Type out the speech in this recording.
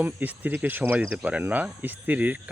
স্ত্রীকে সময় দিতে পারেন না, স্ত্রীর।